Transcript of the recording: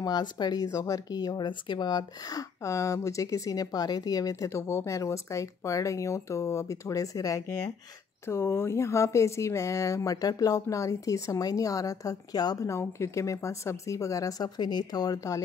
नमाज़ पढ़ी ज़ोहर की और उसके बाद मुझे किसी ने पारे दिए हुए थे तो वो मैं रोज़ का एक पढ़ रही हूँ, तो अभी थोड़े से रह गए हैं। तो यहाँ पे जी मैं मटर पुलाव बना रही थी, समझ नहीं आ रहा था क्या बनाऊँ क्योंकि मेरे पास सब्ज़ी वगैरह सब फिनिश था और दालें।